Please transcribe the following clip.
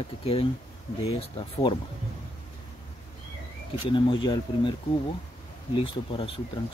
Que queden de esta forma. Aquí tenemos ya el primer cubo listo para su